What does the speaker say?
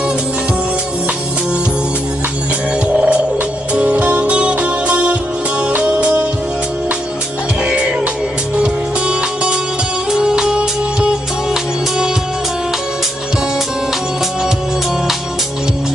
(no speech)